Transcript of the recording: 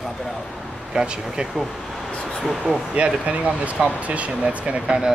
Top it out. Gotcha. Okay, cool. Cool. Yeah, depending on this competition, that's going to kind of